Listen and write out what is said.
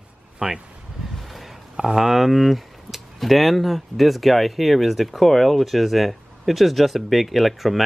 Fine. Then this guy here is the coil, which is just a big electromagnet.